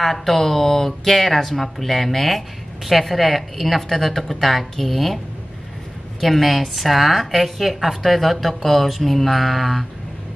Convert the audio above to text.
Το κέρασμα που λέμε, έφερε, είναι αυτό εδώ το κουτάκι και μέσα έχει αυτό εδώ το κόσμημα.